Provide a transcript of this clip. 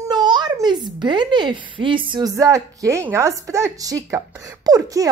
Enormes benefícios a quem as pratica, porque